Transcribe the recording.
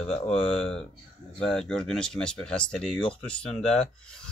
Və gördüyünüz kimi heç bir xəstəliyi yoxdur üstündə.